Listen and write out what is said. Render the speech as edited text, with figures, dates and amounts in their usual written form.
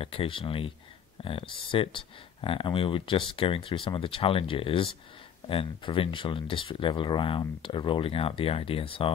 Occasionally sit, and we were just going through some of the challenges and provincial and district level around rolling out the IDSR.